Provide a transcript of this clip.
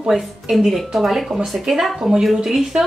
Pues en directo, ¿vale? Cómo se queda, cómo yo lo utilizo.